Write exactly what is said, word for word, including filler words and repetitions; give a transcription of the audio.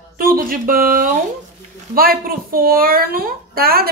Tudo de bom. Vai pro forno, tá?